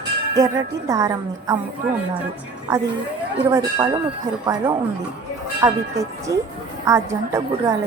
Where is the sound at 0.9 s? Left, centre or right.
Centre.